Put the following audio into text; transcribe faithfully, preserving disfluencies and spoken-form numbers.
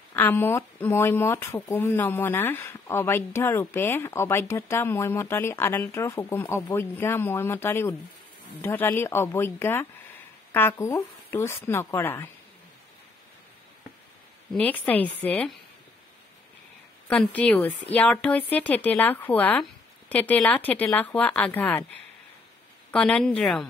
আমত মইমত হুকুম নমনা, অবাধ্য ৰূপে অবাধ্যতা, মইমতালি, আদালতৰ হুকুম অৱজ্ঞা, মইমতালি, উদ্ধতালি, অৱজ্ঞা, কাকো তুচ নকৰা। নেক্সট আহিছে কণ্টিউজ। ইয়াৰ অৰ্থ হৈছে থেতেলা খোৱা, থেতেলা, থেতেলা খোৱা, আঘাত। কনণ্ড্ৰম।